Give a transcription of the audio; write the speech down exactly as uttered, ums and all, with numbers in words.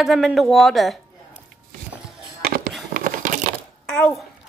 I'm in the water. Ow.